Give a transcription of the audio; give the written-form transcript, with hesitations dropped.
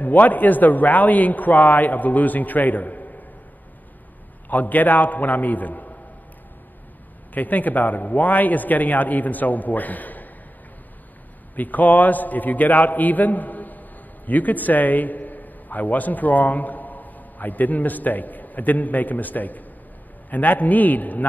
What is the rallying cry of the losing trader? I'll get out when I'm even. Okay, think about it. Why is getting out even so important? Because if you get out even, you could say, I wasn't wrong, I didn't make a mistake. And that need